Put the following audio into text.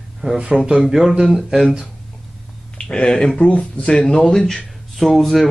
From Tom Beurden and improve the knowledge so the